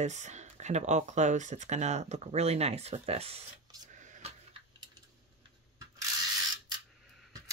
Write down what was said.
Is kind of all closed. It's gonna look really nice with this.